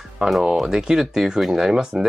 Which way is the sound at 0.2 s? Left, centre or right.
Centre.